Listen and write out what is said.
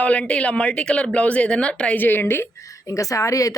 కావాలంటే ఇలా multi colour blouse ఏదైనా ట్రై చేయండి. ఇంకా శారీ అయితే.